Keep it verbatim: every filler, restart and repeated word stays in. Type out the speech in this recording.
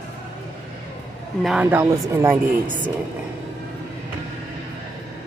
nine dollars and ninety-eight cents.